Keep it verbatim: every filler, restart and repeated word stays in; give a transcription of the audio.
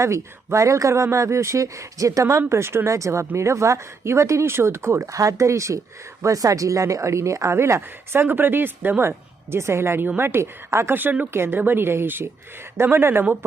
બનાવી વાયરલ કરવામાં આવ્યો છે, જે તમામ પ્રશ્નોના જવાબ મેળવવા યુવતીની શોધખોળ હાથ ધરી છે. વલસાડ જિલ્લાને અડીને આવેલા સંઘ પ્રદેશ દમણ, જે સહેલાણીઓ માટે આકર્ષણનું કેન્દ્ર બની રહે છે. દમણના નમો.